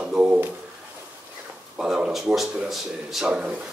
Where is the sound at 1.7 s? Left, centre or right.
Centre.